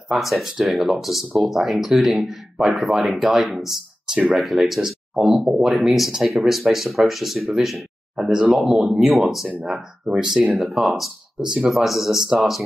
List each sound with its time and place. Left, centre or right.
0.1 s speech: centre
8.3 s speech: centre
10.0 s speech: centre